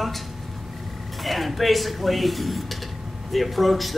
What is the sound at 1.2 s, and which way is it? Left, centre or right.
A man's voice, centre.